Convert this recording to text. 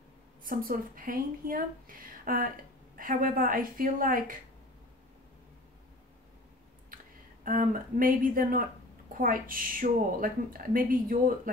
Some sort of pain here. However, I feel like maybe they're not quite sure. Like maybe you're